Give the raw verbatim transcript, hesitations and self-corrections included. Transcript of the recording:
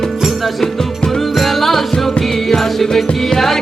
উদাসী দুপুর বেলা সখী আসবে কি?